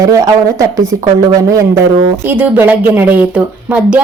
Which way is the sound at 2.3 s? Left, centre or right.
Right.